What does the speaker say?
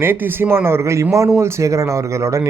நேத்தி சீமான் அவர்கள் இமானுவல் சேகரன் அவர்களோட